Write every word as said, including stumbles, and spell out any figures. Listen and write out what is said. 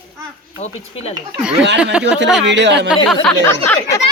ఓ పిచ్చి పిల్లలు. ఆడ మంచిగా వస్తలేదు వీడియో, ఆడ మంచిగా వస్తలేదు.